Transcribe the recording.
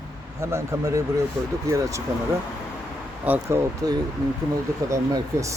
Hemen kamerayı buraya koyduk. Yer açı kamera. Arka ortayı mümkün olduğu kadar merkez.